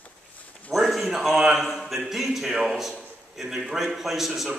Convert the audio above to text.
Working on the details in the great places of